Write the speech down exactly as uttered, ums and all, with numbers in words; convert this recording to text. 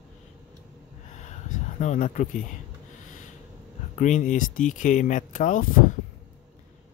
No, not rookie. Green is D K Metcalf.